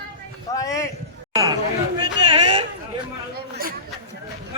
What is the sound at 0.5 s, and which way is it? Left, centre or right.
Speech, centre.